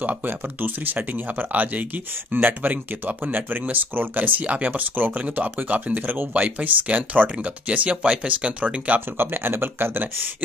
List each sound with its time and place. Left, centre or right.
1.5 s speech: right
9.2 s speech: right